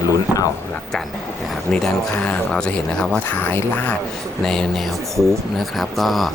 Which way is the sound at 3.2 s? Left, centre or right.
Left.